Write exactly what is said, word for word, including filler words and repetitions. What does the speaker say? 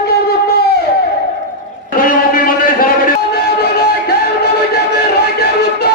Sayın.